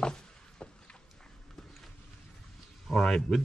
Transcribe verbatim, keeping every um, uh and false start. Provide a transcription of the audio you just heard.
All right, with